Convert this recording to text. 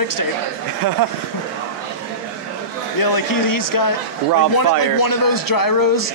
Mixtape. Yeah, like he's got Rob Fire. Like one of those gyros.